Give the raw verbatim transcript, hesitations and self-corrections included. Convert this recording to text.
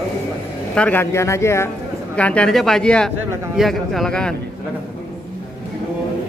Ntar gantian aja ya. Gantian aja Pak Haji ya. Iya, belakangan.